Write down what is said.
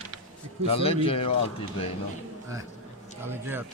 Dall'Egeo al Tirreno. Dall'Egeo.